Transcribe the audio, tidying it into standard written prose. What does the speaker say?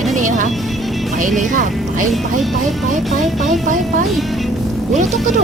นั่นเองนะคะ ไปเลยค่ะ ไปไปไปไปไปไปไปไป โอ้ยเราต้องกระโด